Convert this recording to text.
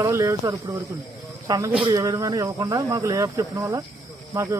లేవు సార్ ఇప్పుడు వరకు. సన్నగా ఇప్పుడు ఏ విధమైన ఇవ్వకుండా మాకు లేఅప్ చెప్పడం వల్ల మాకు.